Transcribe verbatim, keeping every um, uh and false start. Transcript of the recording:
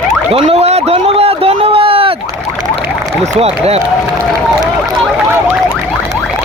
ধন্যবাদ, ধন্যবাদ, ধন্যবাদ। সোয়াদ র্যাপ।